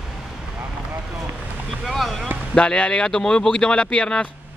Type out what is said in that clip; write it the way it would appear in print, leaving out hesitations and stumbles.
Vamos, gato. Estoy trabado, ¿no? Dale, dale, gato, mueve un poquito más las piernas.